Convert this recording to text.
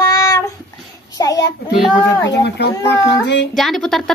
Saya Diputar-putar copot nanti. Jangan diputar.